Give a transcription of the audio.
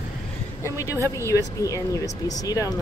And we do have a USB and USB-C down.